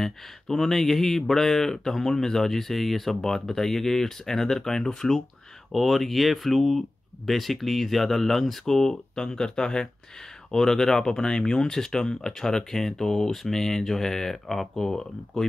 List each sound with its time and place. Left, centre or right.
0.0 s speech: centre
5.7 s speech: centre
8.7 s speech: centre